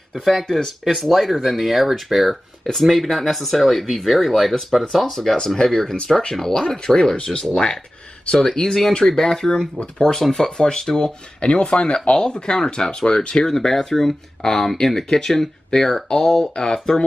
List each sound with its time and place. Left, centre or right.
0.1 s speech: centre